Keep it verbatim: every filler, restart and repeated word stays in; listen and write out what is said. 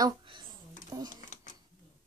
Oh.